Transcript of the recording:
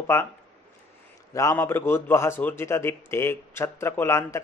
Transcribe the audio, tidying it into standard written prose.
ರಾಮಭೃಗೂದ್ವಹ ಸೂರ್ಜಿತದೀಪ್ತೆ ಕ್ಷತ್ರಕುಲಾಂತಕ.